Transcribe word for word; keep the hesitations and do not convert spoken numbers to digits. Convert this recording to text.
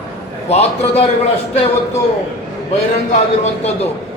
ಪಾತ್ರಧಾರಿಗಳಷ್ಟೇ ಇವತ್ತು ಬಹಿರಂಗ ಆಗಿರುವಂಥದ್ದು.